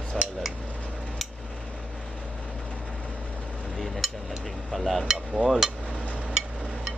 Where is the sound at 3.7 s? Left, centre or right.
Centre.